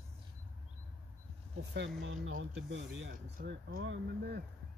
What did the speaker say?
Och femman har inte börjat. Så det, ja, men det.